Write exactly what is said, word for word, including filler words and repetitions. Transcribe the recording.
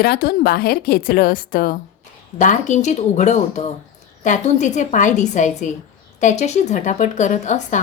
छिद्रातून बाहेर खेचलं असतं. दार किंचित उघडं होतं. त्यातून तिचे पाय दिसायचे. त्याच्याशी झटापट करत असता.